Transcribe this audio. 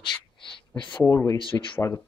A four-way switch for the